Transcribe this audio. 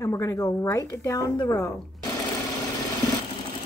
And we're going to go right down the row.